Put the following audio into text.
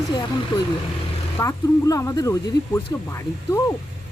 এখন তৈরি হয়। বাথরুমগুলো আমাদের রোজেরই পরিষ্কার, বাড়ি তো।